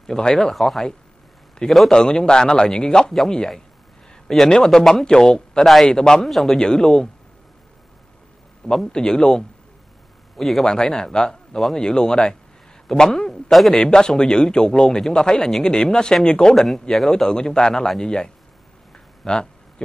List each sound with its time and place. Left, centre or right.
0.0 s a man's voice: centre
1.9 s a man's voice: centre
6.6 s a man's voice: centre
8.9 s a man's voice: centre
10.3 s a man's voice: centre
10.6 s a man's voice: centre
13.7 s a man's voice: centre
16.5 s a man's voice: centre
17.1 s a man's voice: centre